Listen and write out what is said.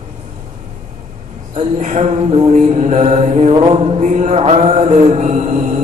الحمد لله رب العالمين.